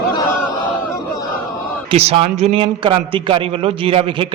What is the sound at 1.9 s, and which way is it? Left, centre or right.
A man's voice, centre.